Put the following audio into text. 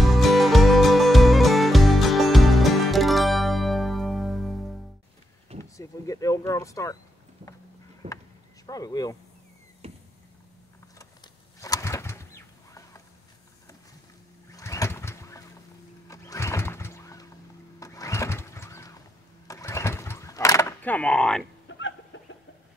See if we can get the old girl to start. She probably will. Oh, come on.